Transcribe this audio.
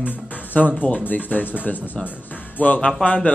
So important these days for business owners? Well, I find that